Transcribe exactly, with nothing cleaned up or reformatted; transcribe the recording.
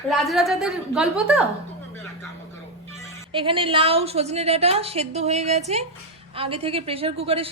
রাজরাজাদের গল্প তো। এখানে লাউ সজনে ডাঁটা সেদ্ধ হয়ে গেছে, আগে থেকে প্রেসার কুকারে।